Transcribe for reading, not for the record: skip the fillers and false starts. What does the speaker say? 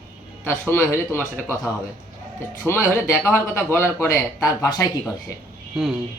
তার সময় হলে তোমার সাথে কথা হবে। তো সময় হলে দেখা হওয়ার কথা বলার পরে তার বাসায় কি করে সে? হুম।